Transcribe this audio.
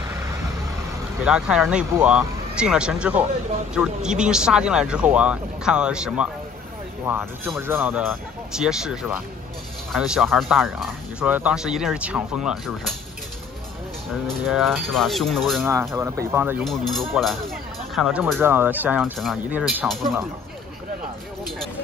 给大家看一下内部啊，进了城之后，就是敌兵杀进来之后啊，看到的是什么？哇，这这么热闹的街市是吧？还有小孩、大人啊，你说当时一定是抢疯了，是不是？那些是吧，匈奴人啊，是吧？那北方的游牧民族过来，看到这么热闹的襄阳城啊，一定是抢疯了。